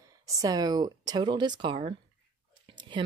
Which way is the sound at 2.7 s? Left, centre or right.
Centre.